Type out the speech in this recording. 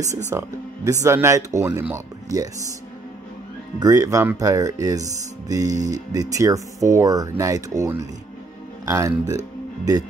This is a night only mob, yes. Great Vampire is the tier 4 night only, and the